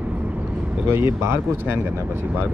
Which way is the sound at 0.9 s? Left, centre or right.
Right.